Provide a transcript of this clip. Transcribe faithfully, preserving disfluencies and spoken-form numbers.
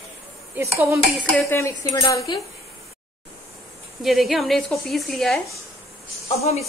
इसको हम पीस लेते हैं मिक्सी में डाल के। ये देखिए हमने इसको पीस लिया है। अब हम इस